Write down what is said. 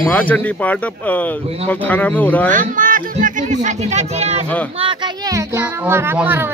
माँ चंडी पाठ पलथाना में हो रहा है। माँ का ये है कि हमारा पर्व।